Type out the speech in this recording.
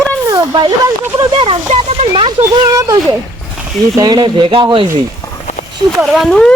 ભાઈલુભાઈ છોકરો બે રમતા હતા, પણ મારો છોકરો નતો છે. એ ત્રણે ભેગા હોય છે. શું કરવાનું?